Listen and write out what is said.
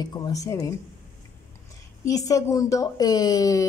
Cómo se ve. Y segundo,